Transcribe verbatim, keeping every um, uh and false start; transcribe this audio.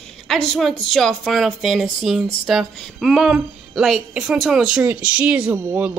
I just wanted to show off Final Fantasy and stuff. Mom, like, if I'm telling the truth, she is a warlord.